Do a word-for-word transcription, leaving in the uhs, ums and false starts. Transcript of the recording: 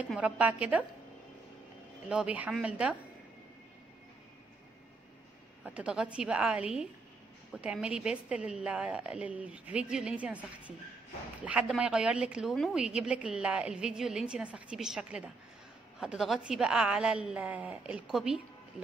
مربع كده اللي هو بيحمل ده، هتضغطي بقى عليه وتعملي paste لل... للفيديو اللي انت نسختيه لحد ما يغير لك لونه ويجيب لك الفيديو اللي انت نسختيه بالشكل ده. هتضغطي بقى على ال copy.